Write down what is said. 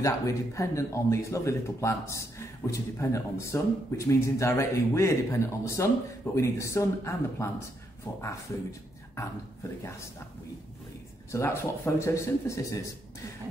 That we're dependent on these lovely little plants, which are dependent on the sun, which means indirectly we're dependent on the sun, but we need the sun and the plant for our food and for the gas that we breathe. So that's what photosynthesis is. Okay.